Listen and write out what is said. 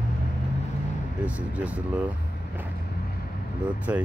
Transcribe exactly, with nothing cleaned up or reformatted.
This is just a little, little taste.